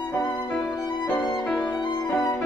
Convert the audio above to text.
(no speech)